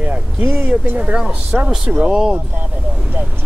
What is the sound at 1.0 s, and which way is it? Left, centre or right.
Speech, centre.